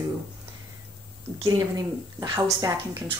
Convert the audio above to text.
Getting everything, the house back in control.